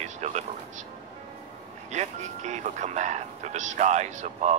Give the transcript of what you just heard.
His deliverance. Yet he gave a command to the skies above.